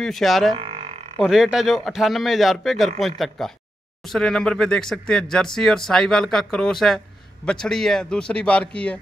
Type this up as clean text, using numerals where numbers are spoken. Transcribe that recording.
भी होशियार है और रेट है जो 98,000 रुपये घर पहुँच तक का। दूसरे नंबर पे देख सकते हैं जर्सी और साहिवाल का क्रॉस है, बछड़ी है, दूसरी बार की है।